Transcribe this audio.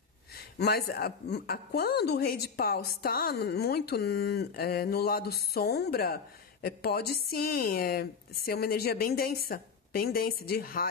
Mas quando o Rei de Paus está muito no lado sombra, pode sim ser uma energia bem densa, de raiva.